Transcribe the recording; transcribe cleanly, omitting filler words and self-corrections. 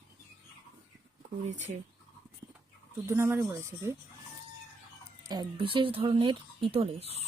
করেছে। 14 নম্বরে বলেছে যে এক বিশেষ ধরনের পিতলে।